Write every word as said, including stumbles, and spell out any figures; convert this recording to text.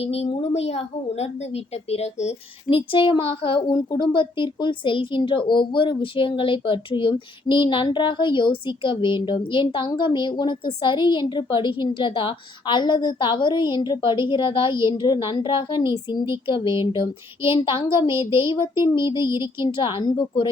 நீ முழுமையாக உணர்ந்துவிட்ட பிறகு நிச்சயமாக உன் குடும்பத்திற்குள் செல்கின்ற ஒவ்வொரு விஷயங்களை பற்றியும் நீ நன்றாக யோசிக்க வேண்டும். என் தங்கமே, உனக்கு சரி என்று படுகின்றதா அல்லது தவறு என்று படுகிறதா என்று நன்றாக நீ சிந்திக்க வேண்டும். என் தங்கமே, தெய்வத்தின் மீது இருக்கின்ற அன்பு குறை.